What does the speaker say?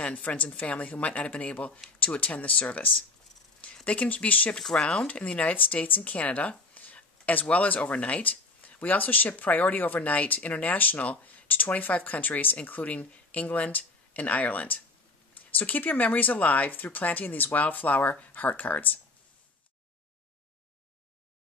Friends and family who might not have been able to attend the service. They can be shipped ground in the United States and Canada, as well as overnight. We also ship priority overnight international to 25 countries, including England and Ireland. So keep your memories alive through planting these wildflower heart cards.